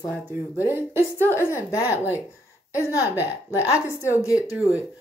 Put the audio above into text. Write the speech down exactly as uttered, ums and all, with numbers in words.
Fly through, but it, it still isn't bad. Like, it's not bad. Like, I can still get through it.